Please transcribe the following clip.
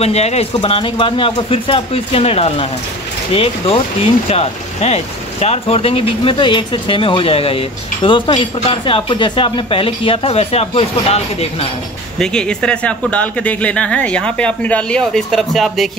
बन जाएगा। इसको बनाने के बाद में आपको फिर से आपको इसके अंदर डालना है। 1 2 3 4 है, 4 छोड़ देंगे बीच में तो 1 से 6 में हो जाएगा ये। तो दोस्तों इस प्रकार से आपको जैसे आपने पहले किया था वैसे आपको इसको डाल के देखना है। देखिए इस तरह से आपको डाल के देख लेना है। यहाँ पे आपने डाल लिया और इस तरफ से आप देखिए।